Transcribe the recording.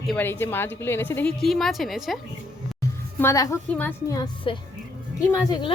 এবার এই যে মাছগুলো এনেছে, দেখি কি মাছ এনেছে। মা দেখো কি মাছ নিয়ে আসছে, কি মাছ এগুলো?